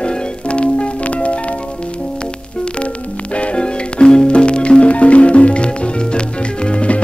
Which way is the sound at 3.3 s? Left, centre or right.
Left.